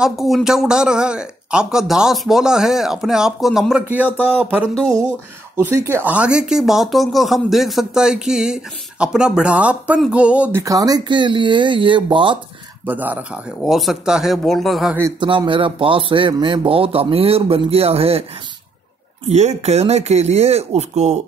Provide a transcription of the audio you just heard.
आपको ऊंचा उठा रहा है। आपका दास बोला है, अपने आप को नम्र किया था, परंतु उसी के आगे की बातों को हम देख सकता है कि अपना बुढ़ापन को दिखाने के लिए ये बात बता रहा है। हो सकता है बोल रहा है इतना मेरा पास है, मैं बहुत अमीर बन गया है, ये कहने के लिए उसको।